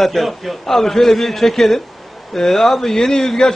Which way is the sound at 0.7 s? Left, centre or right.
Centre.